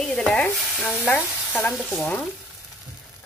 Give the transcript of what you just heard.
இதில் நல்லா கலந்துக்குவோம்.